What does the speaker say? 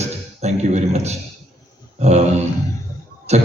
Thank you very much.